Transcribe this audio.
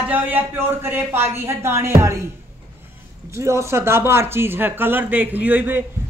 जाओ, या pure crepe आ गई है दाने वाली, जो सदाबहार चीज है। कलर देख लियो इबे।